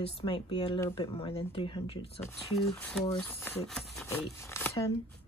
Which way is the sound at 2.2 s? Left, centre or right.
Centre.